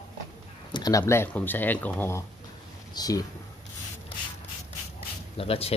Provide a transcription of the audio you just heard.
อันดับแรกผมใช้แอลกอฮอล์ ฉีด แล้วก็เช็ด